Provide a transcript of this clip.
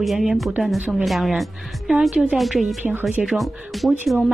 源源不断的送给两人。然而就在这一片和谐中，吴奇隆。